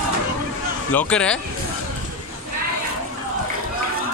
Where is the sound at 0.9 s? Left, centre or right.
Centre.